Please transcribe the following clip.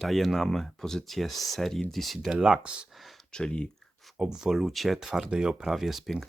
Daje nam pozycję z serii DC Deluxe, czyli w obwolucie, twardej oprawie z pięknym